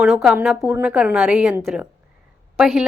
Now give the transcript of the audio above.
मनोकामना पूर्ण करणारे यंत्र. पहिला.